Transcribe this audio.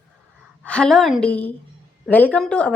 Hello అండి, welcome to our.